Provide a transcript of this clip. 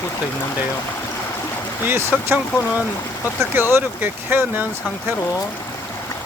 붙어 있는데요. 이 석창포는 어떻게 어렵게 캐어낸 상태로.